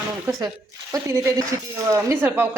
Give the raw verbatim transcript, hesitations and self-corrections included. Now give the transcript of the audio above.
आणून कसं पतीने त्या दिवशी ती अं, मिसळपाव.